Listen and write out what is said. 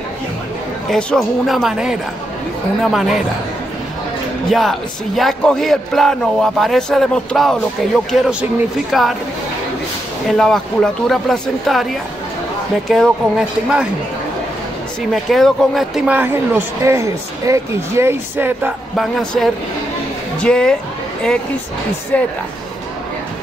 Eso es una manera, una manera. Ya, si ya escogí el plano o aparece demostrado lo que yo quiero significar en la vasculatura placentaria, me quedo con esta imagen. Si me quedo con esta imagen, los ejes X, Y y Z van a ser Y, X y Z.